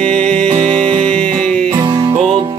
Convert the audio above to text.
Og.